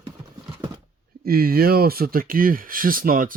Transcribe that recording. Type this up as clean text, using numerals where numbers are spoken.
І є ось такі 16.